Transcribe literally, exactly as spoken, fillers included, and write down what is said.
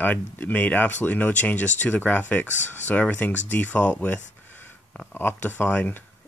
I made absolutely no changes to the graphics, so everything's default with Optifine.